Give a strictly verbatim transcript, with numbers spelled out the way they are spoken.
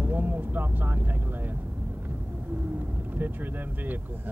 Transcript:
One more stop sign, take a left. Get a picture of them vehicles.